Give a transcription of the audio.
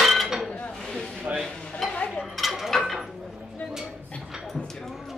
I don't like it.